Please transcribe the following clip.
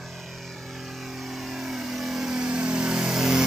(no speech)